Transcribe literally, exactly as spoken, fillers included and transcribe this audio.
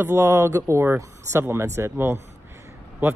Vlog or supplements it. Well, we'll have